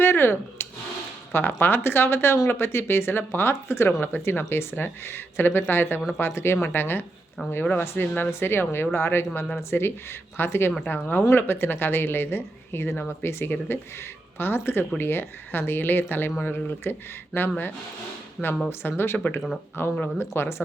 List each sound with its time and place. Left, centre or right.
0.0 s a sound: left
1.3 s speech: left
7.7 s speech: left
18.4 s speech: centre
18.7 s speech: left